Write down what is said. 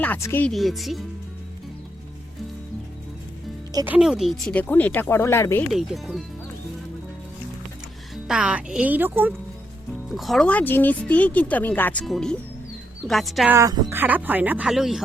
আজকেই দিয়েছি, এখানেও দিয়েছি। দেখুন এটা করলার বেড, এই দেখুন। তা এইরকম ঘরোয়া জিনিস দিয়েই কিন্তু আমি গাছ করি, গাছটা খারাপ হয় না, ভালোই হয়।